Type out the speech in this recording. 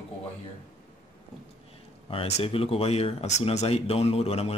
Over here. Alright, so if you look over here, as soon as I hit download, what I'm going